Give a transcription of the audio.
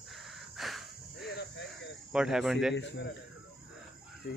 What happened there?